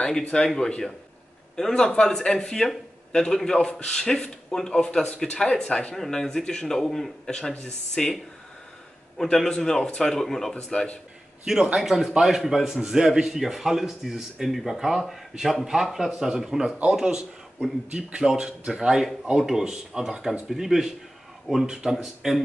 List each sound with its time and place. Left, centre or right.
0.6 s a man's voice: centre
9.2 s a man's voice: centre
10.1 s a man's voice: centre
11.4 s a man's voice: centre